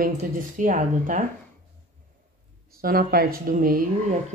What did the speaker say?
Desfiado, tá? Só na parte do meio e aqui.